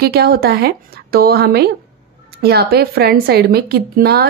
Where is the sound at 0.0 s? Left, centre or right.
Right.